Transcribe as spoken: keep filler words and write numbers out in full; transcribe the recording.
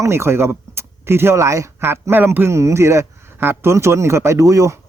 นี่ข่อยก็แบบที่เที่ยวหลายหาดแม่ลำพึงจังซี่เลยหาดสวนสวนนี่ข่อยไปดูอยู่